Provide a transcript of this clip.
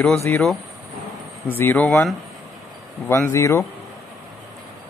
0 0 0 1 1 0।